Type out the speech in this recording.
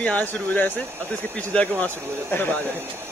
यहाँ शुरू हो जाए ऐसे, अब तो इसके पीछे जाके वहाँ शुरू हो जाए, सब आ जाएंगे।